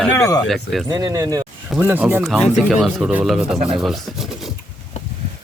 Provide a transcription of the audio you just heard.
দেখতে আছে। খাওন দেখে আমার ছোটবেলার কথা মনে পড়ছে।